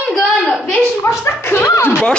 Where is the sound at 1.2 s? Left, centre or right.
Left.